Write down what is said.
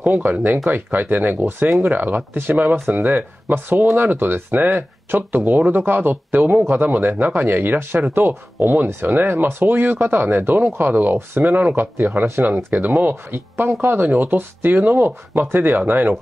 今回の年会費改定ね、5000円ぐらい上がってしまいますんで、そうなるとですね、ちょっとゴールドカードって思う方もね、中にはいらっしゃると思うんですよね。そういう方はね、どのカードがおすすめなのかっていう話なんですけども、一般カードに落とすっていうのも、手ではないのか。